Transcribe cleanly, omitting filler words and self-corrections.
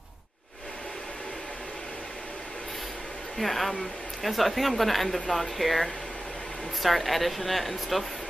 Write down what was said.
Yeah, so I think I'm gonna end the vlog here and start editing it and stuff.